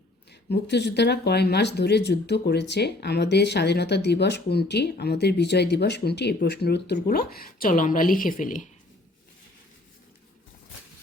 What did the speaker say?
মুক্তিযোদ্ধারা কয় মাস ধরে যুদ্ধ করেছে? আমাদের স্বাধীনতা দিবস কোনটি? আমাদের বিজয় দিবস কোনটি? এই প্রশ্নের উত্তরগুলো চলো আমরা লিখে ফেলি।